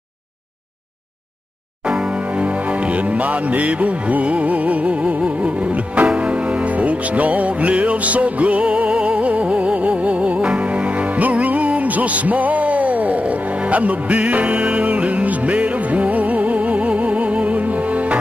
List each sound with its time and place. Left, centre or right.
1.9 s music: right